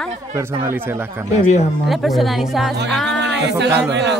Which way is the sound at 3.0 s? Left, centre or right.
Right.